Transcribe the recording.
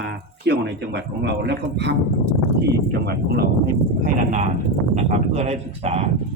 เที่ยวในจังหวัดของเราแล้วก็พักที่จังหวัดของเราให้นานๆนะครับ เพื่อได้ศึกษา